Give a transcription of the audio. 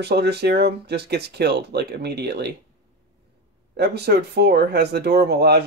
Soldier Serum just gets killed, like, immediately. Episode 4 has the Dora Milaje.